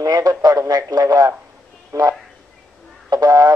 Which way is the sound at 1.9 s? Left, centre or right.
Right.